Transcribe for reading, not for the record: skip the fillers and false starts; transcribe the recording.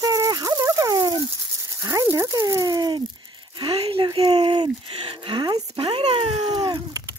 Hi, Logan. Hi, Logan. Hi, Logan. Hi, Spider.